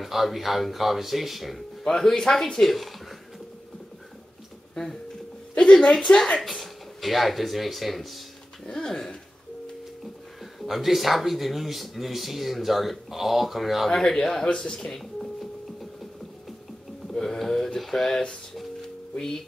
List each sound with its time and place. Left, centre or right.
0.0 s speech: centre
1.9 s speech: centre
2.6 s speech: centre
5.5 s a woman's voice: left
6.4 s speech: centre
8.6 s speech: centre
10.4 s speech: centre
13.8 s speech: centre
14.5 s speech: left
15.8 s a sound: centre
17.1 s a sound: centre
17.7 s speech: centre